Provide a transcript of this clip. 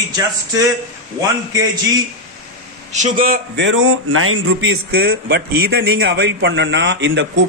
Just 1 kg sugar வெறும் 9 ருபீஸ்க்கு. But இதை நீங்க அவைல் பண்ணணும்னா இந்த.